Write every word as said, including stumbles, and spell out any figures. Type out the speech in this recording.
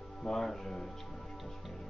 Ouais, je, je, je m'en souviens.